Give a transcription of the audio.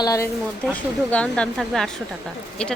কালারের মধ্যে শুধু গাউন, দাম থাকবে 800 টাকা। এটা।